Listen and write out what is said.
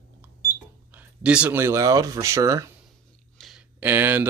Decently loud for sure. And